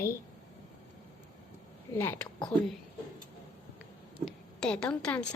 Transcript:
แหละทุกคน แต่ต้องการ